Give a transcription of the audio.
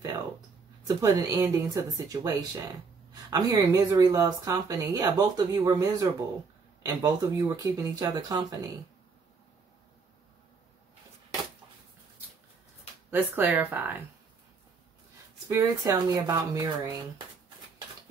Felt to put an ending to the situation. I'm hearing misery loves company. Yeah, both of you were miserable and both of you were keeping each other company. Let's clarify. Spirit, tell me about mirroring.